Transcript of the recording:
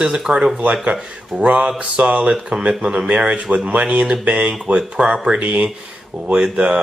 Is a card of like a rock solid commitment of marriage with money in the bank, with property, with